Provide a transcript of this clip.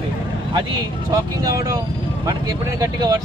అది చాకింగ్ అవ్వడం మనకి ఎప్పుడైనా గట్టిగా.